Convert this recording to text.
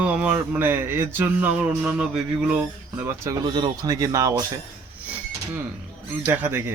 আমার মানে এর জন্য আমার অন্যান্য বেবিগুলো মানে বাচ্চাগুলো যেন ওখানে গিয়ে না বসে, দেখা দেখে।